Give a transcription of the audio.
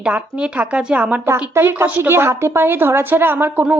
ডাঁট নিয়ে থাকা যে আমার ডাক্তারের কাছে গিয়ে হাতে পায়ে ধরা ছাড়া আমার কোনো।